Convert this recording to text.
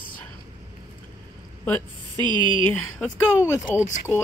Let's see. Let's go with old school.